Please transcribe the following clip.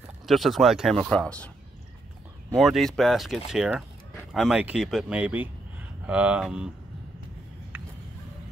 This is what I came across. More of these baskets here. I might keep it maybe.